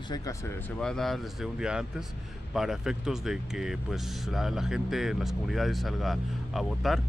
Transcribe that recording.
Seca se va a dar desde un día antes para efectos de que pues la gente en las comunidades salga a votar.